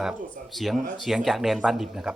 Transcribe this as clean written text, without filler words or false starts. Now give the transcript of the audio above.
เสียงจากแดนบ้านดิบนะครับ